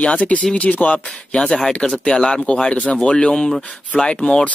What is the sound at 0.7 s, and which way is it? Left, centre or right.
Speech, left.